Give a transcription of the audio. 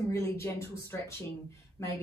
Really gentle stretching, maybe.